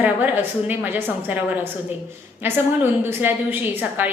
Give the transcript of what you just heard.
घरावर असू दे, माझ्या संसारावर असू दे, असं म्हणून दुसऱ्या दिवशी सकाळी.